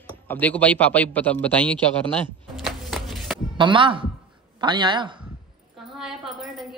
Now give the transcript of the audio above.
अब देखो भाई पापा ही बताएंगे क्या करना है। मम्मा पानी आया? कहाँ आया? पापा ने टंकी।